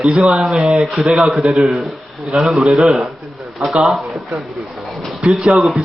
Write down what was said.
이승환의 그대가 그대를 이라는 노래를 아까 뷰티하고.